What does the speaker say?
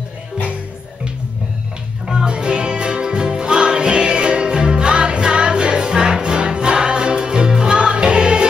Come on in, come on in, I time just like my time. Come on in.